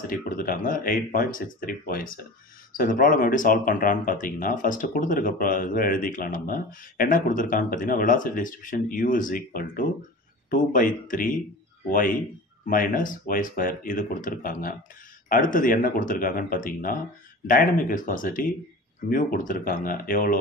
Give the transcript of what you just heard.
கொடுத்துட்டாங்க 8.63 poise. So இந்த problem எப்படி சால்வ் பண்ணுறான்னு பார்த்தீங்கன்னா, ஃபஸ்ட்டு கொடுத்துருக்க இதை எழுதிக்கலாம். நம்ம என்ன கொடுத்துருக்கான்னு பார்த்தீங்கன்னா, velocity distribution u is equal to 2 by 3 y minus y square இது கொடுத்துருக்காங்க. அடுத்தது என்ன கொடுத்துருக்காங்கன்னு பார்த்தீங்கன்னா, dynamic viscosity mu கொடுத்துருக்காங்க. எவ்வளோ?